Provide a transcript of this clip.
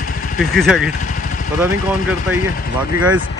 इसकी जैकेट, पता नहीं कौन करता ही है। बाकी गाइस।